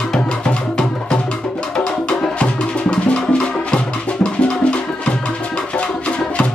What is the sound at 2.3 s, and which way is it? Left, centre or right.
Music, left.